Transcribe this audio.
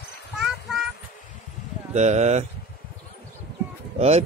Папа. Да. Ай.